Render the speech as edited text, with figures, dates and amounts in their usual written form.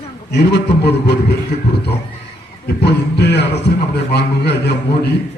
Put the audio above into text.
29 கோடி பேருக்கு கொடுத்தோம். இப்போ இன்றைய அரசு நம்முடைய மாண்புமிகு ஐயா மோடி.